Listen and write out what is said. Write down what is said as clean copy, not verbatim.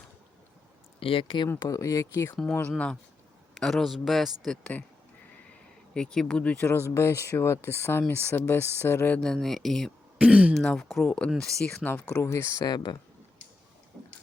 яких можна розбестити, які будуть розбещувати самі себе зсередини і всіх навкруги себе.